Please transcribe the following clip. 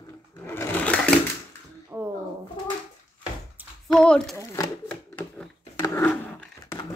Oh. Fourth.